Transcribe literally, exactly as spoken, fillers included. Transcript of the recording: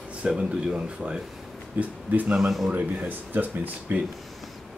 Seven two zero one five. This this nine month old rabbit has just been spayed.